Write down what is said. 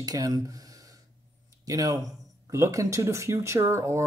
Can, you know, look into the future or